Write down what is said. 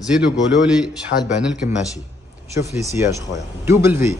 زيدوا قولوا لي شحال بان لكم ماشي. شوف les sièges خويا، double V.